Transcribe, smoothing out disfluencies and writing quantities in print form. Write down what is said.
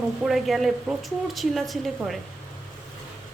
উপরে গেলে প্রচুর চিল্লাচিল্লি করে।